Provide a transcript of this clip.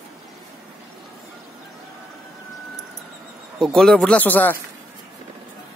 ओ golden बुट ला स्वसा।